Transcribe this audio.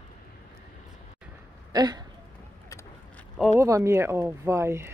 Ovo vam je.